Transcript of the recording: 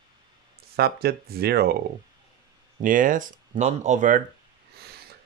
Subject 0. Yes, non-overt.